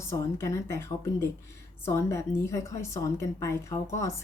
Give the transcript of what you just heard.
สอนกันตั้งแต่เขาเป็นเด็ก สอนแบบนี้ค่อยๆ สอนกันไปเขาก็